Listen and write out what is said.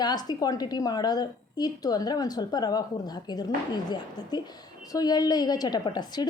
ಜಾಸ್ತಿ ಕ್ವಾಂಟಿಟಿ ಮಾಡೋದು ಇತ್ತು ಅಂದ್ರೆ ಒಂದು ಸ್ವಲ್ಪ ರವೆ ಹುರ್ದು ಹಾಕಿದ್ರೂ ಈಸಿ ಆಗ್ತೈತಿ. ಸೊ ಎಳ್ಳು ಈಗ ಚಟಪಟ ಸಿಡಿದು.